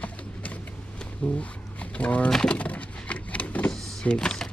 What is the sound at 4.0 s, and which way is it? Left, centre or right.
Power windows, left.